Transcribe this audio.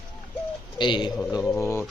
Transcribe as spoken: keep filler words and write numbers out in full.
এই হলো।